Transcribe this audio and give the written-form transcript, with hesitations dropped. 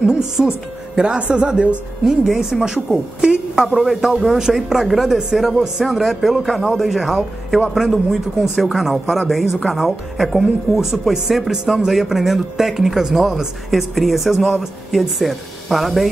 Num susto. Graças a Deus, ninguém se machucou. E aproveitar o gancho aí para agradecer a você, André, pelo canal da Engerral. Eu aprendo muito com o seu canal. Parabéns, o canal é como um curso, pois sempre estamos aí aprendendo técnicas novas, experiências novas e etc. Parabéns.